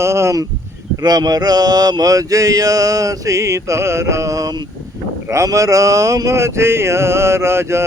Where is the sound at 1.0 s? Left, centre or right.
Right.